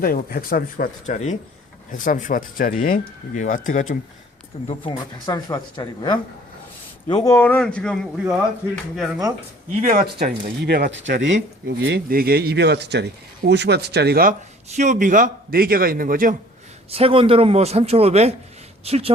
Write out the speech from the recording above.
이거 130W짜리, 130W짜리, 이게 와트가 좀 높은 거 130W짜리고요. 요거는 지금 우리가 제일 중요한 건 200W짜리입니다. 200W짜리, 여기 4개 200W짜리, 50W짜리가 COB가 4개가 있는 거죠. 색온도는 뭐 3500,